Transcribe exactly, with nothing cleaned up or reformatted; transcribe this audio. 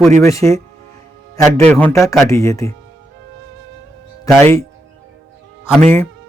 পরিবেশে এক দেড় ঘন্টা কাটিয়ে যেতে। তাই আমি।